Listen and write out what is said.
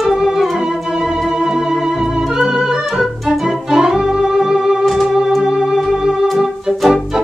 (no speech)